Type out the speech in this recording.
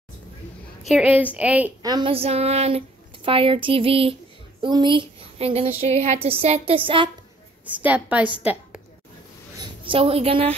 Here is a Amazon Fire TV Umi. I'm gonna show you how to set this up step by step. So we're gonna